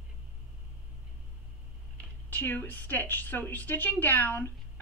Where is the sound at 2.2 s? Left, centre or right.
Left.